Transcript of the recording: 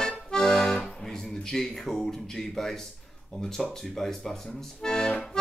I'm using the G chord and G bass on the top two bass buttons.